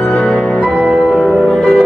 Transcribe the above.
(no speech)